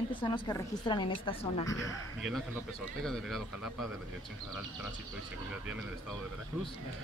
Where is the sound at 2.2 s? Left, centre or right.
Centre.